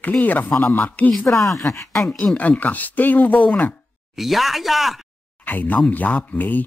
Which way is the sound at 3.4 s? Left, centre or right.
Centre.